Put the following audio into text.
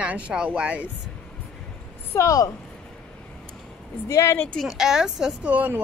Financial wise. So, is there anything else? So Stonewall.